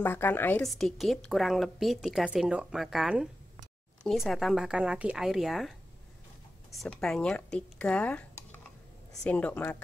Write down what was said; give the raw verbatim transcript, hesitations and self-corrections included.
Tambahkan air sedikit, kurang lebih tiga sendok makan. Ini saya tambahkan lagi air ya, sebanyak tiga sendok makan.